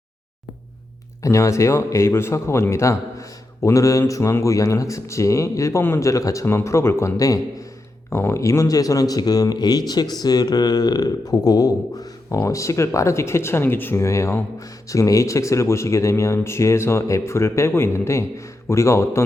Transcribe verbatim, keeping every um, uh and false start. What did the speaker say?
안녕하세요. 에이블 수학학원입니다. 오늘은 중앙고 이 학년 학습지 일 번 문제를 같이 한번 풀어볼 건데 어, 이 문제에서는 지금 에이치엑스를 보고 어, 식을 빠르게 캐치하는 게 중요해요. 지금 에이치엑스를 보시게 되면 G에서 F를 빼고 있는데 우리가 어떤